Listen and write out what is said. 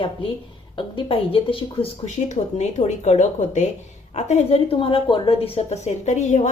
आपली अगदी पाहिजे तशी खुसखुशीत होत नाही, थोडी कडक होते. आता हे जरी तुम्हाला कोरडं दिसत असेल तरी जेव्हा